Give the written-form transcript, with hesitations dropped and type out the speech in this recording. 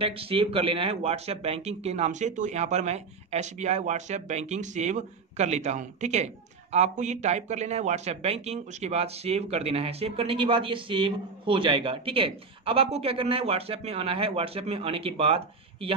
Save कर लेना है व्हाट्सएप बैंकिंग के नाम से। तो यहाँ पर मैं SBI WhatsApp banking save कर लेता हूँ, ठीक है। आपको ये टाइप कर लेना है व्हाट्सएप बैंकिंग, उसके बाद सेव कर देना है। सेव करने के बाद ये सेव हो जाएगा, ठीक है। अब आपको क्या करना है, व्हाट्सएप में आना है। व्हाट्सएप में आने के बाद यहाँ